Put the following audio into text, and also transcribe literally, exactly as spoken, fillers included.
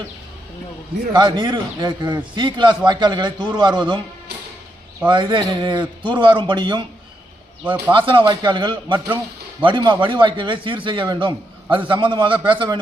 நீர் C class வாய்க்கால்களை தூர்வாருவதும், இது தூர்வாரும் பணியும், பாசன வாய்க்கால்கள் மற்றும் வடிமா வடி வாய்க்கால்களை சீர் செய்ய வேண்டும். அது சம்பந்தமாக பேச வேண்டும்.